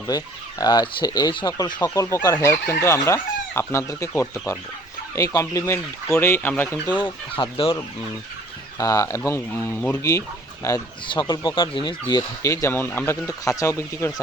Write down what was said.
এই সকল সকল প্রকার হেল্প কিন্তু আমরা আপনাদেরকে করতে পারবো। এই কমপ্লিমেন্ট করেই আমরা কিন্তু খাদ্যর এবং মুরগি সকল প্রকার জিনিস দিয়ে থাকি। যেমন আমরা কিন্তু খাঁচাও বিক্রি করে।